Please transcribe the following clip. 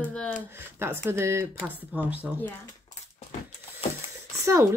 That's for the pasta parcel. Yeah. So